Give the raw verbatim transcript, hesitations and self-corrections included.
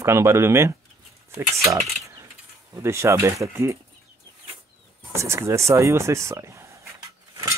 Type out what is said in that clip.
Ficar no barulho mesmo? Você que sabe. Vou deixar aberto aqui. Se vocês quiserem sair, vocês saem.